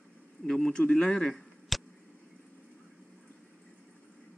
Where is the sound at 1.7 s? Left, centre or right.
Centre.